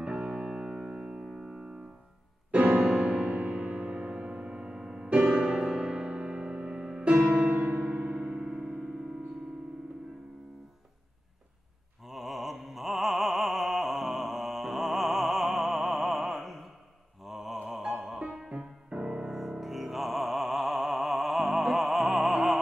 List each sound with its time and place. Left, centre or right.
0.0 s keyboard: right
2.5 s music: right
7.4 s music: right
8.0 s keyboard: right
12.0 s opera: centre
17.2 s mantra: centre
17.9 s music: centre
19.3 s music: centre
22.3 s opera: centre